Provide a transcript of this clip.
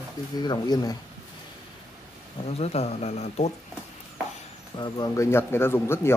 Cái dòng yên này nó rất là tốt và người Nhật người ta dùng rất nhiều.